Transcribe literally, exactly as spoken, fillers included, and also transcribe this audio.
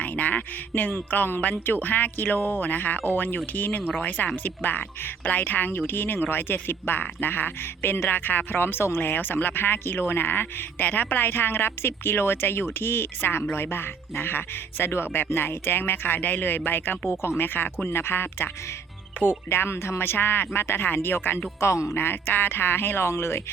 นะหนึ่งกล่องบรรจุ ห้า กิโลนะคะ โอนอยู่ที่ หนึ่งร้อยสามสิบ บาท ปลายทางอยู่ที่ หนึ่งร้อยเจ็ดสิบ บาทนะคะ เป็นราคาพร้อมส่งแล้วสำหรับ ห้า กิโลนะ แต่ถ้าปลายทางรับ สิบ กิโลจะอยู่ที่ สามร้อย บาทนะคะ สะดวกแบบไหนแจ้งแม่ค้าได้เลยใบกัมปูของแม่ค้าคุณภาพจ้ะ ผุดำธรรมชาติมาตรฐานเดียวกันทุกกล่องนะ กล้าท้าให้ลองเลย